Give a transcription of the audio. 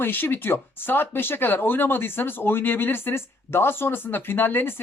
İşi bitiyor. Saat 5'e kadar oynamadıysanız oynayabilirsiniz. Daha sonrasında finallerini